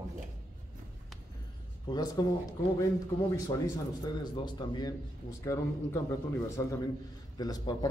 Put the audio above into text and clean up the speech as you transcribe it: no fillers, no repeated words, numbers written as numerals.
Mundial. Fugaz, ¿cómo ven, cómo visualizan ustedes dos también buscar un campeonato universal también de las por parte?